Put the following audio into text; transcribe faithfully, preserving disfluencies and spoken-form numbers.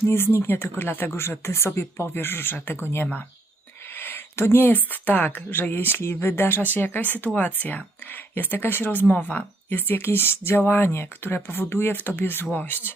Nie zniknie tylko dlatego, że ty sobie powiesz, że tego nie ma. To nie jest tak, że jeśli wydarza się jakaś sytuacja, jest jakaś rozmowa, jest jakieś działanie, które powoduje w tobie złość,